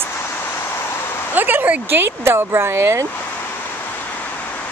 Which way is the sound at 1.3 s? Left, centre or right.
Right.